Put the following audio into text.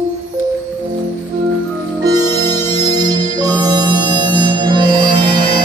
(no speech)